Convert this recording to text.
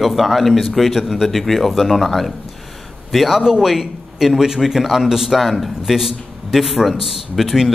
Of the alim is greater than the degree of the non-alim. The other way in which we can understand this difference between